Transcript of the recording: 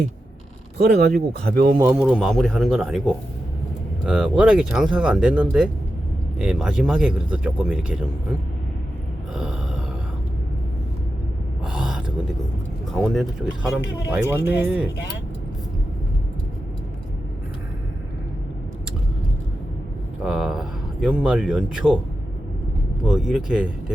벌어가지고 가벼운 마음으로 마무리하는 건 아니고, 워낙에 장사가 안 됐는데, 예, 마지막에 그래도 조금 이렇게 좀, 응? 근데 그 강원랜드 쪽에 사람들 많이 왔네. 자, 연말 연초 뭐 이렇게.